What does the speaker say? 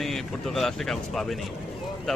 Portugal আসলে কাগজ পাবেনই।